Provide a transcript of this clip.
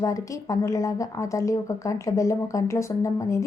వారికి పన్నులలాగా ఆ తల్లి ఒక కంట్లో బెల్లం, ఒక కంట్లో సున్నం అనేది.